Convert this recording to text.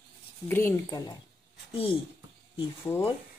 Green color. E. E for